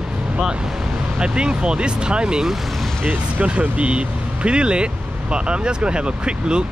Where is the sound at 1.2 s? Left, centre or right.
Right.